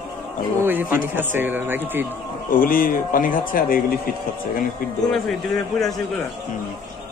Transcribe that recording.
আর ওই যে পানি খাচ্ছে এগুলো নাকি ফিড? ওগুলি পানি খাচ্ছে আর এগুলি ফিড খাচ্ছে। এখানে ফিড দেওয়া আছে। হুম।